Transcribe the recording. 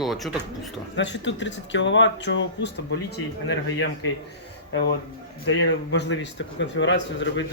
Чого так пусто? Значить, тут 30 кВт, чого пусто, бо літій енергоємкий. От, дає можливість таку конфігурацію зробити.